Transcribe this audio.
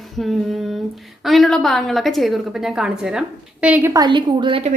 അങ്ങനെയുള്ള ഭാഗങ്ങളൊക്കെ ചെയ്ത് കൊടുക്കും. അപ്പം ഞാൻ കാണിച്ചു തരാം. ഇപ്പം എനിക്ക് പല്ലി കൂടുതലായിട്ട്.